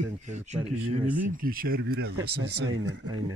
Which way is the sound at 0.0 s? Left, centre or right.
Centre.